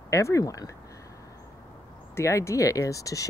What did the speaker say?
Everyone. The idea is to share.